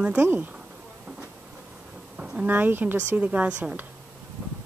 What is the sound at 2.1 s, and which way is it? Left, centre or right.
Speech, centre.